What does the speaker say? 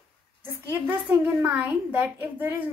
Just keep this thing in mind that if there is